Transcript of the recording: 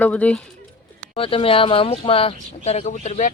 બધું. હવે તમે આમાં અમુકમાં અત્યારે કબૂતર બેઠા.